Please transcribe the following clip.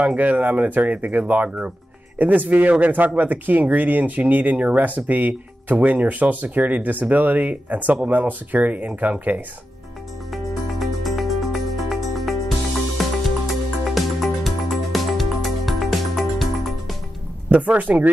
Good, and I'm an attorney at the Good Law Group. In this video, we're going to talk about the key ingredients you need in your recipe to win your Social Security disability and Supplemental Security income case. The first ingredient